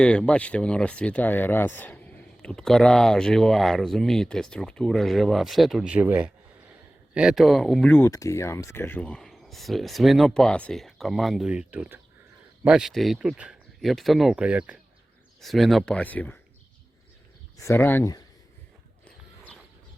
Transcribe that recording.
Бачите, воно розцвітає раз. Тут кора жива, розумієте, структура жива, все тут живе. Это ублюдки, я вам скажу. Свинопаси командують тут. Бачите, і тут і обстановка як свинопасів. Сарань.